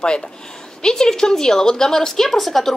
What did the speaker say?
Поэта. Видите ли, в чем дело? Вот Гомеров Скепрос, о котором